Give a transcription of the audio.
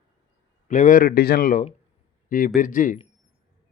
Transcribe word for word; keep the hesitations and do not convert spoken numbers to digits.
Flyover డిజైన్లో ఈ bridge.